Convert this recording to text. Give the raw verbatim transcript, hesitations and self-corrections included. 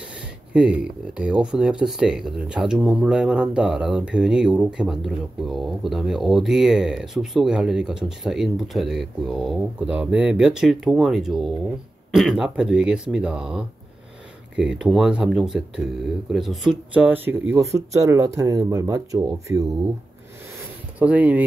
Okay. They often have to stay. 그들은 자주 머물러야만 한다 라는 표현이 요렇게 만들어졌고요. 그 다음에 어디에, 숲속에 하려니까 전치사 in 붙어야 되겠고요. 그 다음에 며칠 동안이죠. 앞에도 얘기했습니다. 오케이. 동안 삼 종 세트. 그래서 숫자식, 이거 숫자를 나타내는 말 맞죠? A few. 선생님이.